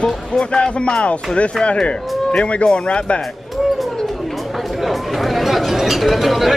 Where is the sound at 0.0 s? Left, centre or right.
Left.